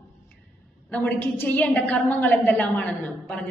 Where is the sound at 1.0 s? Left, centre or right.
Left.